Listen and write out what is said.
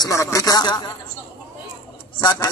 اسم ربك. سبح.